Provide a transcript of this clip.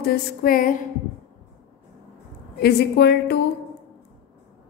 The square is equal to.